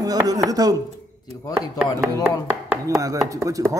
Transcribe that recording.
Ớt nướng này rất thơm. Chịu khó tìm tòi nó mới ngon. Nhưng mà có chịu khó.